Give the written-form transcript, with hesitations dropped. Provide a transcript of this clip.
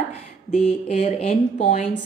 The air end points.